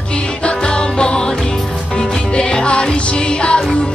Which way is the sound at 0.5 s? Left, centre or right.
Left.